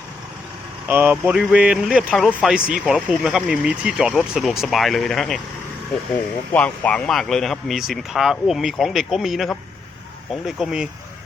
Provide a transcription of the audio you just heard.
บริเวณเลียบทางรถไฟศรีขอรภูมินะครับมีที่จอดรถสะดวกสบายเลยนะฮะนี่โอ้โหกว้างขวางมากเลยนะครับ มีสินค้าโอ้มีของเด็กก็มีนะครับ ของเด็กก็มี